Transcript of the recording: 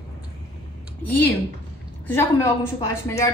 E você já comeu algum chocolate melhor?